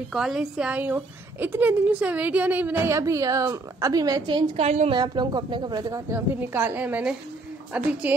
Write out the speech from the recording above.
College से आई हूँ, इतने दिनों से वीडियो नहीं बनाई। अभी मैं चेंज कर लूँ, मैं आप लोगों को अपने कपड़े दिखाती हूँ। अभी निकाले हैं मैंने, अभी चेंज।